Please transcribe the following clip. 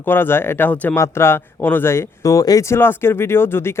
করা যায়, এটা হচ্ছে মাত্রা অনুযায়ী। তো এই ছিল আজকের ভিডিও। যদি